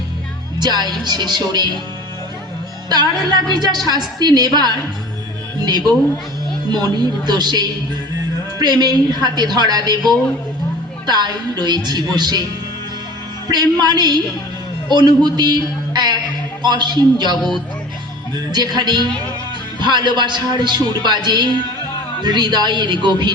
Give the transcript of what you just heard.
যাই সে সরে। তার লাগি যা শাস্তি নেবার নেব মনের দোষে, প্রেমের হাতে ধরা দেব তাই রয়েছি বসে। প্রেম মানেই অনুভূতির এক অসীম জগৎ, যেখানে ভালোবাসার সুর বাজে হৃদয়ের গভীর।